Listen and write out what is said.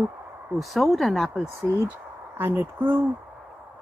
Who sowed an apple seed, and it grew.